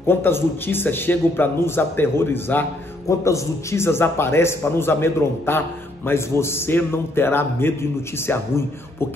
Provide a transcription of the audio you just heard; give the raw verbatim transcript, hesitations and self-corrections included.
Quantas notícias chegam para nos aterrorizar, quantas notícias aparecem para nos amedrontar, mas você não terá medo de notícia ruim, porque